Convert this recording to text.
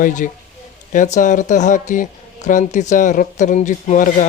पाहिजे. याचा अर्थ हा की क्रांतीचा रक्तरंजित मार्ग.